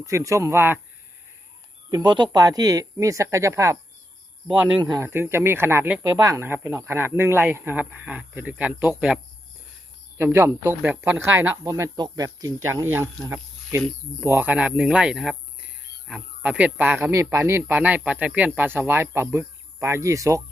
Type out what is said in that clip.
ชื่นชมว่า เป็นบ่อตกปลาที่มีศักยภาพ บ่อหนึ่งฮะถึงจะมีขนาดเล็กไปบ้างนะครับพี่น้องขนาด1 ไร่นะครับเป็นการตกแบบ ย่อมๆตกแบบผ่อนคลายเนาะบ่แม่นตกแบบจริงจังอิหยังนะครับ เป็นบ่อขนาด1 ไร่นะครับ ประเภทปลาก็มีปลานิ่นปลาในปลาตะเพียนปลาสวายปลาบึกปลายี่สก